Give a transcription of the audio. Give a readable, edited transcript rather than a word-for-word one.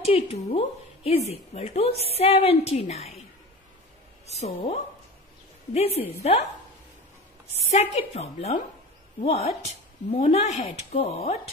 32 is equal to 79. So, this is the second problem what Mona had got.